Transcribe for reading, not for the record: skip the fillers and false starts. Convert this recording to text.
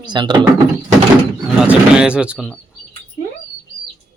సెంటర్లో. నా చెప్పులు వేసి వచ్చుకున్నా.